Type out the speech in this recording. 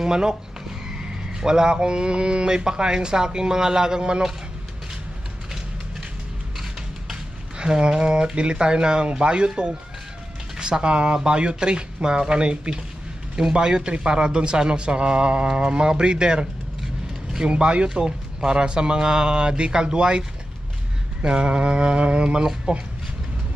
Manok. Wala akong may pakain sa aking mga alagang manok. At bili tayo ng Bio 2 saka Bio 3 mga kanoypi. Yung Bio 3 para doon sa ano, sa mga breeder. Yung Bio 2 para sa mga decaled white na manok ko.